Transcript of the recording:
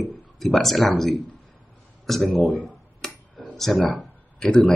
Thì bạn sẽ làm gì? Bạn sẽ phải ngồi xem nào, cái từ này.